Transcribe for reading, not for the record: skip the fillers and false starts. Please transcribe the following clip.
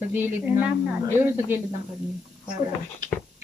Sa gilid ng, ayun, sa gilid ng karne. Para.